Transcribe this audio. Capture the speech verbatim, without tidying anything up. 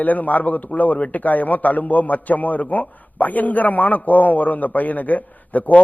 மார்பகத்துக்குள்ள ஒரு வெட்டுக்காயமோ தழும்போ மச்சமோ இருக்கும். பயங்கரமான கோபம் வரும் இந்த பையனுக்கு. இந்த கோபம்.